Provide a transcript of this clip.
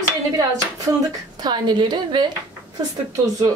Üzerine birazcık fındık taneleri ve fıstık tozu.